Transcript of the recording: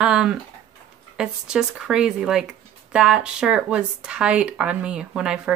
It's just crazy. Like, that shirt was tight on me when I first